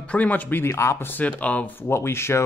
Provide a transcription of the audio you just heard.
Pretty much be the opposite of what we show.